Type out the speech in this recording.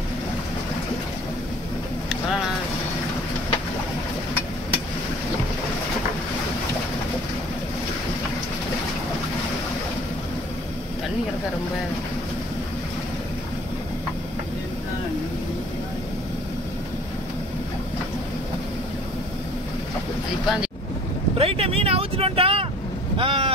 தண்ணி கிடக்கா ரொம்ப. ரைட்டை மீன் அவிச்சிட்டு வந்துட்டான்.